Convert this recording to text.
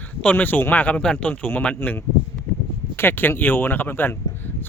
ต้นไม่สูงมากครับเพื่อนๆต้นสูงประมาณหนึ่ง แค่เคียงเอวนะครับเพื่อนๆ